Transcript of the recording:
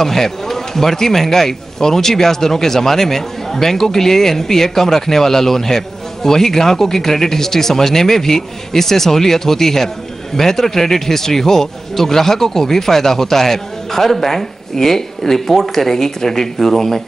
है। बढ़ती महंगाई और ऊंची ब्याज दरों के ज़माने में बैंकों के लिए एनपीए कम रखने वाला लोन है। वही ग्राहकों की क्रेडिट हिस्ट्री समझने में भी इससे सहूलियत होती है। बेहतर क्रेडिट हिस्ट्री हो तो ग्राहकों को भी फायदा होता है। हर बैंक ये रिपोर्ट करेगी क्रेडिट ब्यूरो में।